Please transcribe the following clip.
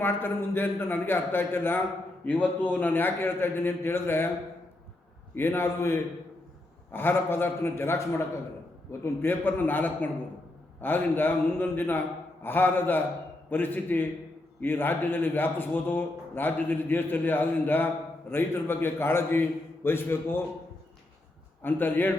ಮಾಡ್ತಾರೆ ಮುಂದೆ ಅಂತ ನನಗೆ ಅರ್ಥ ಆಯ್ತಿಲ್ಲ. ಇವತ್ತು ನಾನು ಯಾಕೆ ಹೇಳ್ತಾ ಇದ್ದೀನಿ ಅಂತ ಹೇಳಿದ್ರೆ, ಏನಾದರೂ ಆಹಾರ ಪದಾರ್ಥನ ಜೆರಾಕ್ಸ್ ಮಾಡೋಕ್ಕಾಗಲ್ಲ, ಇವತ್ತೊಂದು ಪೇಪರ್ನ ನಾಲ್ಕು ಮಾಡ್ಬೋದು. ಆದ್ದರಿಂದ ಮುಂದೊಂದು ದಿನ ಆಹಾರದ ಪರಿಸ್ಥಿತಿ ಈ ರಾಜ್ಯದಲ್ಲಿ ವ್ಯಾಪಿಸ್ಬೋದು, ರಾಜ್ಯದಲ್ಲಿ, ದೇಶದಲ್ಲಿ. ಆದ್ದರಿಂದ ರೈತರ ಬಗ್ಗೆ ಕಾಳಜಿ ವಹಿಸಬೇಕು ಅಂತ ಹೇಳಿ.